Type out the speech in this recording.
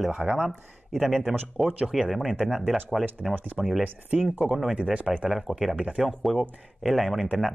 De baja gama, y también tenemos 8 GB de memoria interna, de las cuales tenemos disponibles 5,93 para instalar cualquier aplicación, juego en la memoria interna.